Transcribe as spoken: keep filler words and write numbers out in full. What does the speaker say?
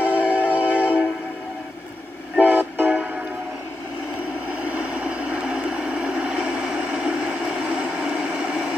(no speech)